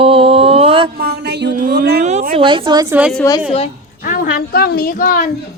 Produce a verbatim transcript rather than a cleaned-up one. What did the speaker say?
มองใน YouTube แล้ว สวยสวยสวยสวยสวยเอาหันกล้องนี้ก่อน